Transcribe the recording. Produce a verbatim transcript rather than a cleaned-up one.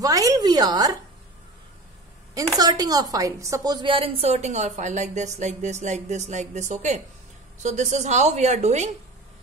While we are inserting our file, suppose we are inserting our file like this, like this, like this, like this, okay. So this is how we are doing.